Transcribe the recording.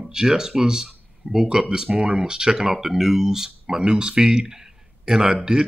Just woke up this morning, was checking out the news, my news feed, and I did